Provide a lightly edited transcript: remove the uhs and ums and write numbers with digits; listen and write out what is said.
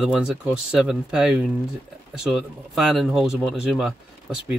The ones that cost £7. So Fannin, Halls of Montezuma must be